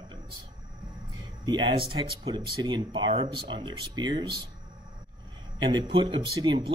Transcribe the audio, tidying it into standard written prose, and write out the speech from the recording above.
Weapons. The Aztecs put obsidian barbs on their spears, and they put obsidian